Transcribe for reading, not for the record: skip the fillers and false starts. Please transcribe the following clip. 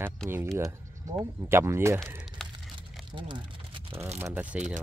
Nhiều dữ rồi. 4. Chầm dữ rồi. 4 à. Đó, Mantasi nè.